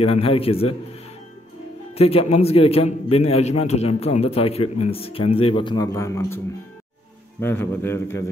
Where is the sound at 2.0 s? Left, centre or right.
Left.